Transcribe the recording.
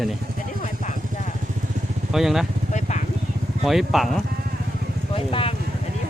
นี่ อันนี้หอยปังจ้า หอยหยังนะ หอยปัง หอยปัง หอยปัง อันนี้